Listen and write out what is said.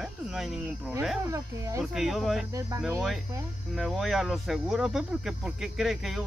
No hay ningún problema. Eso es lo que, porque yo me voy a lo seguro, pues, porque ¿por qué cree que yo